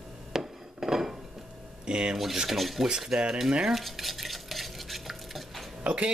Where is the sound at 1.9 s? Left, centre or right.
Right.